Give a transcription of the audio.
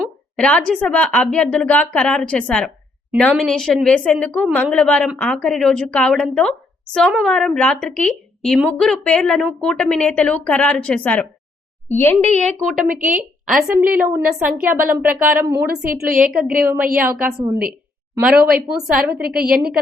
రాజ్యసభ అభ్యర్థులుగా ఖరారు చేశారు. నామినేషన్ వేసేందుకు మంగళవారం ఆఖరి రోజు కావడంతో సోమవారం రాత్రికి ఈ ముగ్గురు పేర్లను కూటమి నేతలు ఖరారు చేశారు. ఎన్డీఏ కూటమికి అసెంబ్లీలో ఉన్న సంఖ్యాబలం ప్రకారం 3 సీట్లు ఏకగ్రీవమయ్యే అవకాశం ఉంది. మరోవైపు సార్వత్రిక ఎన్నికల